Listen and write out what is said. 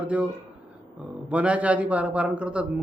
बनायच्या आधी पारण करतात.